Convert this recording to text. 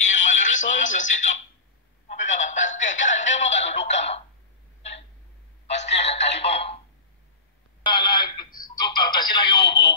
Et malheureusement, ça s'est Bapasteur kaka ndenge balodokama, pasteur ya taliban. Topartage na yo.